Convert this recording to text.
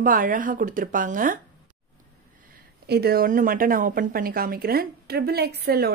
ரொம்ப அழகாக கொடுத்துருப்பாங்க. இது ஒன்று மட்டும் நான் ஓப்பன் பண்ணி காமிக்கிறேன். XXL.